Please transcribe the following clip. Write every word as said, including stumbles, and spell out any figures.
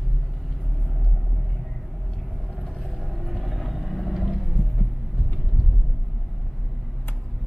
(no speech)